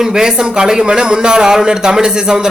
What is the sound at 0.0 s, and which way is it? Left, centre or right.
A man's voice, centre.